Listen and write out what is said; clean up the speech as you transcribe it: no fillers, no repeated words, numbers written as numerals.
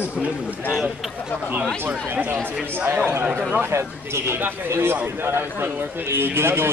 You're gonna go.